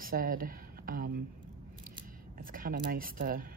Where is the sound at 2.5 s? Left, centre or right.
Right.